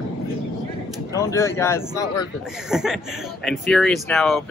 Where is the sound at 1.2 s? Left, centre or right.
Centre.